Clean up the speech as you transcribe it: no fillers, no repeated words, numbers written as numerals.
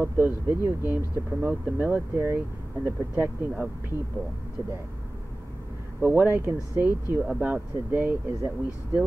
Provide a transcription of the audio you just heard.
Those video games to promote the military and the protecting of people today. But what I can say to you about today is that we still